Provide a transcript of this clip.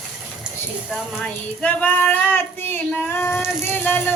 सीतामाई गबाळा तिनं दिला.